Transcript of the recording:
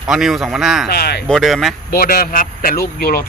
All New 2005 ใช่ โบเดิมไหม โบเดิมครับ แต่ลูกยูโร